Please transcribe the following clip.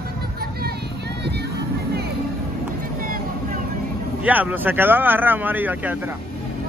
Diablo, se quedó agarrado amarillo aquí atrás.